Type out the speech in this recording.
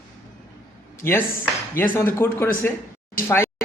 Yes, আমাদের code করেছে 5।